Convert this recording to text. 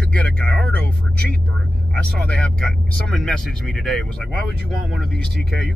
Could get a Gallardo for cheaper. I saw they have got, someone messaged me today, was like, why would you want one of these, TK? You